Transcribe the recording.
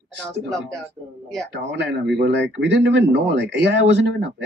Announced the lockdown. Lockdown, and we were like, we didn't even know. Like, AI wasn't even aware.